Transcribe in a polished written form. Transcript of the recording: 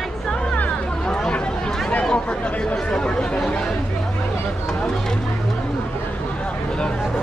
Covered na kayo, covered na kayo.